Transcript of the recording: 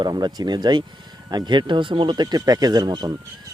আমরা চিনে যাই। ঘেরটা হচ্ছে মূলত একটি প্যাকেজের মতন।